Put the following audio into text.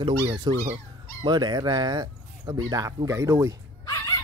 Cái đuôi hồi xưa mới đẻ ra nó bị đạp, nó gãy đuôi.